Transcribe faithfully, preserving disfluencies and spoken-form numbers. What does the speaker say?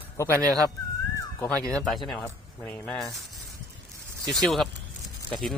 พบกันเลยครับ กบหากินน้ำตาย Channel ครับวันนี้มา ชิวๆครับ กระถิน